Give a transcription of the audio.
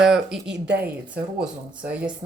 Ідеї, це розум, це ясна.